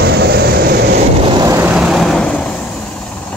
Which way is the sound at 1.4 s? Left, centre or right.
Centre.